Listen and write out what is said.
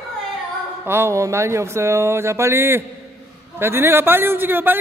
아, 많이 없어요. 자, 빨리. 자, 니네가 빨리 움직이면 빨리.